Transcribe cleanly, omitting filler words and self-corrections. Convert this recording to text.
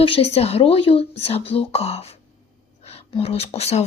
Захопившися грою, заблукав. Мороз кусав.